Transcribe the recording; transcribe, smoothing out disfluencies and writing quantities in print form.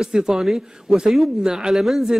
استيطاني وسيبنى على منزل.